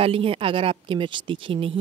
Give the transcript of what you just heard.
डाली हैं। अगर आपकी मिर्च तीखी नहीं।